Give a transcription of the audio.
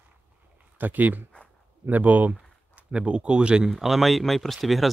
Taky, nebo u kouření, ale mají prostě vyhrazený.